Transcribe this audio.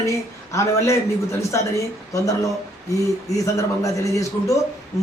ఆమె వల్లే మీకు తెలుస్తుందని తొందరలో ఈ సందర్భంగా తెలియజేసుకుంటూ.